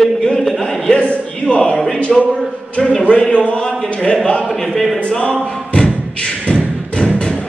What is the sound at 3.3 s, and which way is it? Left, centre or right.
Speech, left.